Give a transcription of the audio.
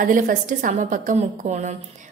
அதில் ஃபஸ்ட்டு சமபக்க முக்கோணம்.